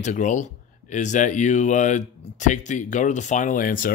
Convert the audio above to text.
Integral is that you go to the final answer.